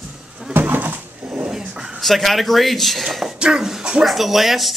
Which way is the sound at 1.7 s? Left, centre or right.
Centre.